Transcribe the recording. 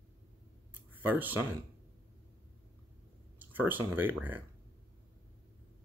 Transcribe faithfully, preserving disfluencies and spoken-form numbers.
First son. First son of Abraham.